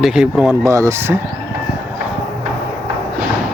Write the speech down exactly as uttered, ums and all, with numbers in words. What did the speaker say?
দেখেই প্রমাণ পাওয়া যাচ্ছে।